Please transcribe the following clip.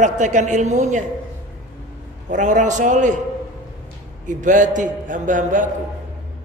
Mempraktekkan ilmunya. Orang-orang soleh, ibadi, hamba-hambaku.